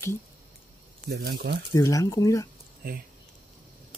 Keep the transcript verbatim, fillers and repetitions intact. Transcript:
Aquí. De blanco, ¿eh? De blanco, mira. Eh.